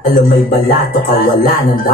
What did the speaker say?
May balato ka, wala nang.